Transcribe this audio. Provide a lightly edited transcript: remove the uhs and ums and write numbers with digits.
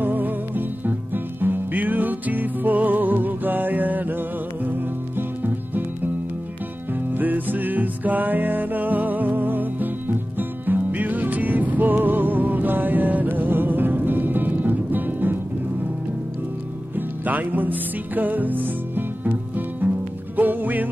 Beautiful Guyana. This is Guyana, beautiful Guyana. Diamond seekers go in.